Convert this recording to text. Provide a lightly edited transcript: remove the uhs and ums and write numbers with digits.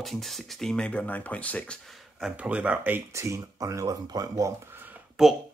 to 16 maybe on 9.6, and probably about 18 on an 11.1. But